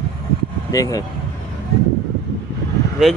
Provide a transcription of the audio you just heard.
देखें।